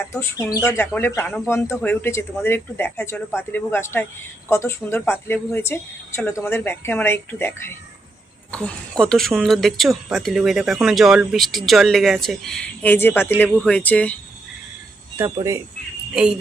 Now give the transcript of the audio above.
এত সুন্দর, যাকে বলে প্রাণবন্ত হয়ে উঠেছে। তোমাদের একটু দেখায় চলো পাতিলেবু গাছটায় কত সুন্দর পাতিলেবু হয়েছে। চলো তোমাদের ব্যাক ক্যামেরায় একটু দেখায়। কত সুন্দর দেখছো পাতিলেবু। এই দেখো এখনো জল, বৃষ্টির জল লেগে আছে। এই যে পাতিলেবু হয়েছে। তারপরে এই।